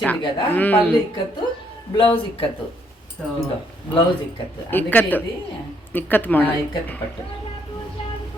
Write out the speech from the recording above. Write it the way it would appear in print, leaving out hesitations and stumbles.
కదా, పళ్ళు ఇక్కత్తు, బ్లౌజ్ ఇక్కత్తు. ఇదిగో, బ్లౌజ్ ఇక్కత్తు. అందుకే ఇక్కత్తు. ఇది ఇక్కత్ మోడల్. ఇక్కత్తు పట్టు.